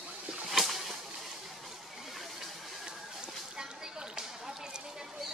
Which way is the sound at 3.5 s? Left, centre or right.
Centre.